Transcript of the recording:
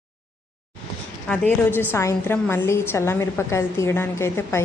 అదే రోజు సాయంత్రం మళ్ళీ చల్లమిరపకాయలు తీయడానికైతే పైకి.